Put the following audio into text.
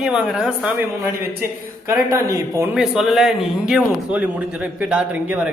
வாங்குறாங்க. சாமி முன்னாடி வச்சு கரெக்டா நீ இப்போ உண்மையை சொல்லலை, நீ இங்கேயே உனக்கு சோலி முடிஞ்சிடும், இப்போ டாக்டர் இங்கே வர.